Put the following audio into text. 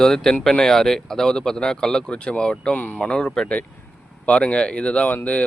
இது வந்து தென்பெண்ணை ஆறு, அதாவது பார்த்தீங்கன்னா கள்ளக்குறிச்சி மாவட்டம் மணலூர்பேட்டை. பாருங்கள், இதுதான் வந்து